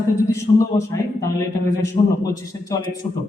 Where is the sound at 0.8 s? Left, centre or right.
Centre.